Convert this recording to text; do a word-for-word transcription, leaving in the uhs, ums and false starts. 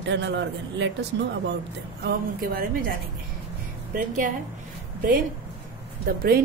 Internal organ. Let us know about them. अब हम उनके बारे में जानेंगे। ब्रेन क्या है? Brain the brain.